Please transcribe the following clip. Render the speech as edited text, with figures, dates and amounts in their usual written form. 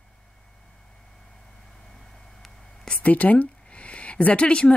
Styczeń. Zaczęliśmy